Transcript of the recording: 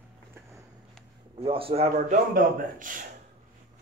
We also have our dumbbell bench.